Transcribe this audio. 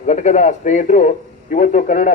ಘಟಕದ ಸ್ನೇಹಿತರು ಇವತ್ತು ಕನ್ನಡ.